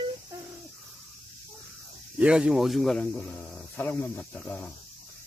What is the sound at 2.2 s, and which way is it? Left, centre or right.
Speech, centre.